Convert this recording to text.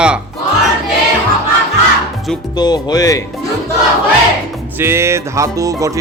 যুক্ত হয়ে যে ধাতু গঠিত।